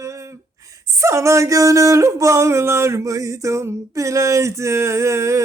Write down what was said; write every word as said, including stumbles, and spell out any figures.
Sana gönül bağlar mıydım bileydim.